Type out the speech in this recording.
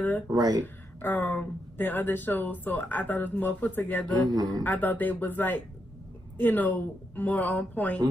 Right. Than other shows, so I thought it was more put together. I thought they was like, you know, more on point.